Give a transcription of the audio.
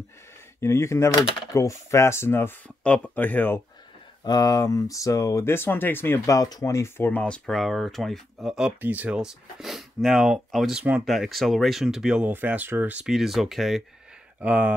You know, you can never go fast enough up a hill. So this one takes me about 24 miles per hour, 20 up these hills. Now, I would just want that acceleration to be a little faster. Speed is okay.